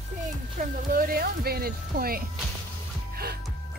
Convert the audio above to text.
Seeing from the low down vantage point.